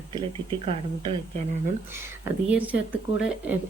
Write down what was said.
ചുരത്തിലെത്തിയിട്ട് കാടമുട്ട കഴിക്കാനാണ്. അത് ഈ ഒരു ചുരത്തിൽ കൂടെ.